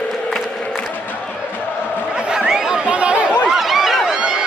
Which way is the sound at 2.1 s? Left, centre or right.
Centre.